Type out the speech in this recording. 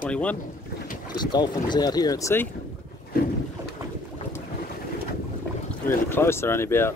21. Just dolphins out here at sea. Really close, they're only about